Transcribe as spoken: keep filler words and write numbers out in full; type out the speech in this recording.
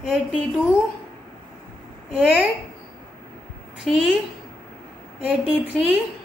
Eighty two eight three eighty three.